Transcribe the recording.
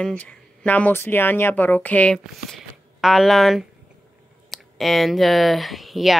Not mostly Anya, but okay. Alan. And yeah.